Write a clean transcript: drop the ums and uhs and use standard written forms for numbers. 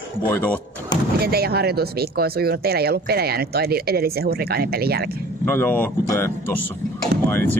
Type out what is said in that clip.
Voito ottaa. Miten teidän harjoitusviikko on sujunut? Teillä ei ollut pelejä nyt edellisen Hurrikaanin pelin jälkeen. No joo, kuten tuossa mainitsin.